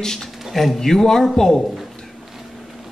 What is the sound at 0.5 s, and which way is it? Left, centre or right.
Speech, centre.